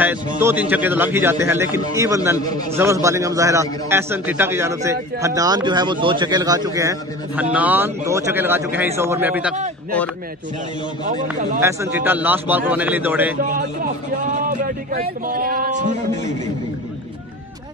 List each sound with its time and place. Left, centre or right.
0.4 s a man's voice: centre
2.3 s a man's voice: centre
2.7 s a man's voice: centre
11.6 s a man's voice: centre
13.4 s a man's voice: right